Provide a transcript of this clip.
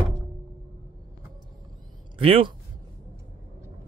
Viu?